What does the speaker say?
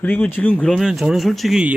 그리고 지금 그러면 저는 솔직히.